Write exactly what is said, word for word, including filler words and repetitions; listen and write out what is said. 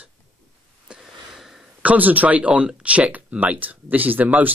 Concentrate on checkmate. This is the most